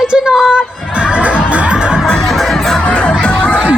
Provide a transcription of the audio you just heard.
Note.